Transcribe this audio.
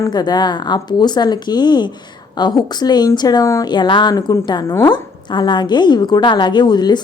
కదా, ఆ పూసలకి హుక్స్లు వేయించడం ఎలా అనుకుంటానో అలాగే ఇవి కూడా అలాగే.